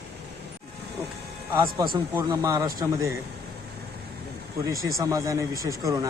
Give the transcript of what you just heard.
आजपासून पूर्ण महाराष्ट्रामध्ये कुरेशी समाजाने विशेष करून.